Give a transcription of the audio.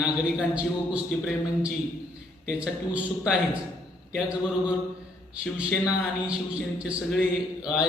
नागरिकांची व कुस्तीप्रेमींची त्यासाठी उत्सुकता आहेच. त्याचबरोबर शिवसेना आणि शिवसेनेचे सगळे.